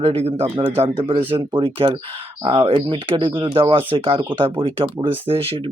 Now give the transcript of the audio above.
Already কিন্তু আপনারা জানতে পেরেছেন। পরীক্ষার অ্যাডমিট কার্ডে কিন্তু দেওয়া আছে কার কোথায় পরীক্ষা পড়েছে সেটি।